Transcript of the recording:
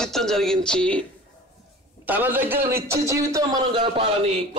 చిత్తం జరిగించి తన దగ్గర నిత్య జీవితం మనం గడపాలని.